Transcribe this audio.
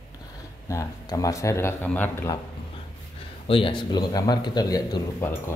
Nah, kamar saya adalah kamar 8. Oh iya, sebelum ke kamar kita lihat dulu balkon.